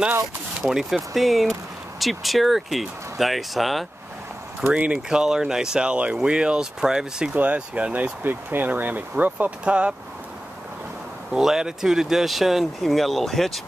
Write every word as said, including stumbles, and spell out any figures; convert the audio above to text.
Now, twenty fifteen Jeep Cherokee. Nice, huh? Green in color, nice alloy wheels, privacy glass. You got a nice big panoramic roof up top. Latitude edition, even got a little hitch.